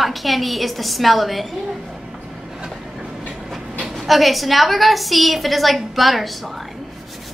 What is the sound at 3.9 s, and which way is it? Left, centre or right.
A woman's voice, centre.